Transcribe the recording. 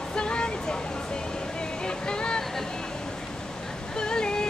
Someday, baby, I'll be fully.